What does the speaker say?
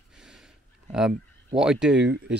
What I do is